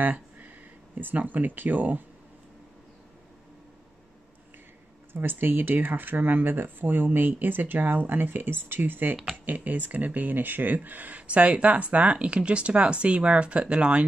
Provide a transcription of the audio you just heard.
It's not going to cure. Obviously you do have to remember that FoilMe is a gel, and if it is too thick it is going to be an issue. So that's that. You can just about see where I've put the line.